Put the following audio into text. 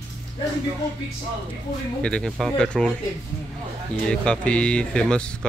ये देखें पा पेट्रोल, ये काफ़ी फेमस।